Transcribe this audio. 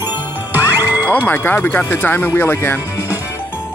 Oh my God, we got the diamond wheel again.